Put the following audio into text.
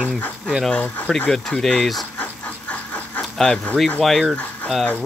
You know, pretty good 2 days. I've rewired,